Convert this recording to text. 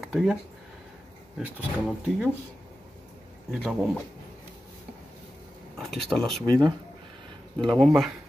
Bacterias, estos canutillos y la bomba. Aquí está la subida de la bomba.